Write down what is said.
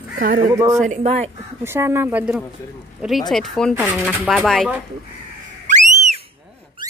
Car சரி, பாய். உஷார்னா பத்திரம். Reach ஆகிட்டு ஃபோன் பண்ணுங்கண்ணா. பாய் பாய்.